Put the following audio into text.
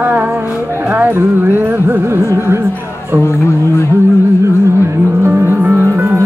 I cried a river over you.